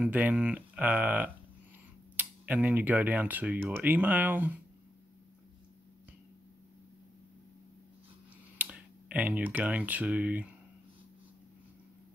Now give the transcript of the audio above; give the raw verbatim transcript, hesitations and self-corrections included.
And then, uh, and then you go down to your email, and you're going to